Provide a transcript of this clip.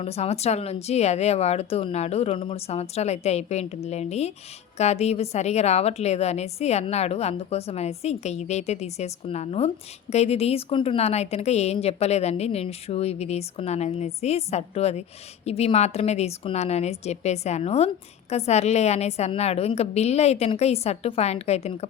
2 సంవత్సరాల నుంచి అదే వాడుతూ ఉన్నాడు. 2, 3 సంవత్సరాలు అయితే అయిపోయి ఉంటుందిలేండి. ఇంకా అది సరిగా రావట్లేదు అనేసి అన్నాడు. అందుకోసం అనేసి ఇంకా ఇదైతే తీసేసుకున్నాను. ఇంకా ఇది తీసుకుంటున్నాను అయితే కనుక ఏం చెప్పలేదండి. నేను షూ ఇవి తీసుకున్నాను అనేసి, షర్టు అది ఇవి మాత్రమే తీసుకున్నాను అనేసి చెప్పేశాను. ఇంకా సర్లే అనేసి అన్నాడు. ఇంకా బిల్ అయితే కనుక ఈ షర్టు ప్యాంట్కి అయితే కనుక.